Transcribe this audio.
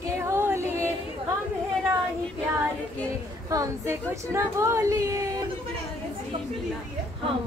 के होलिए, हम है राही प्यार के, हमसे कुछ न बोलिए। हम।